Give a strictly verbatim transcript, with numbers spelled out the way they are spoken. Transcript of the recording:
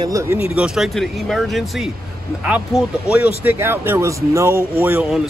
Look, it need to go straight to the emergency. I pulled the oil stick out. There was no oil on the